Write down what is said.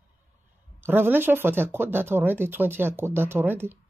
Revelation 40, I quote that already. 20, I quote that already.